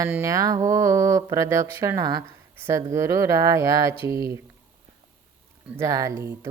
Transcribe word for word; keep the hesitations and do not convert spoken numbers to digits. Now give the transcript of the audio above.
धन्य हो प्रदक्षिणा सद्गुरुरायाची. झाली.